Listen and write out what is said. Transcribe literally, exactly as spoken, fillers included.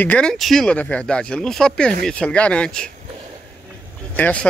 E garanti-la, na verdade. Ele não só permite, ele garante essa.